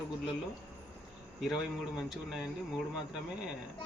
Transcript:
గుడ్లలో 23 మంచిగా ఉన్నాయండి, 3 మాత్రమే.